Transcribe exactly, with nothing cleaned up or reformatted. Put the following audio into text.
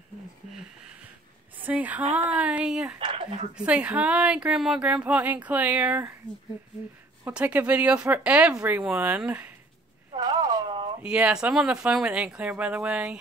Say hi. Say hi, Grandma, Grandpa, Aunt Claire. We'll take a video for everyone. Oh. Yes, I'm on the phone with Aunt Claire, by the way.